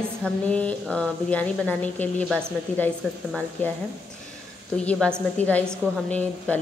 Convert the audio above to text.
हमने बिरयानी बनाने के लिए बासमती राइस का इस्तेमाल किया है। तो ये बासमती राइस को हमने पहले।